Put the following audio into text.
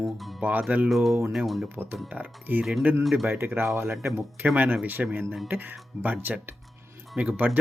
బాధల్లోనే ఉండిపోతుంటారు. ఈ రెండు నుండి బయటకు రావాలంటే ముఖ్యమైన విషయం ఏంటంటే బడ్జెట్. మీకు బడ్జెట్.